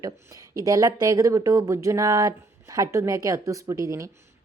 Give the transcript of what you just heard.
ಇದೆಲ್ಲ ತೆಗೆದುಬಿಟ್ಟು ಬುಜ್ಜುನ ಹಟ್ಟದ ಮೇಕೆ ಹತ್ತಿಸ್ಬಿಟ್ಟಿದ್ದೀನಿ.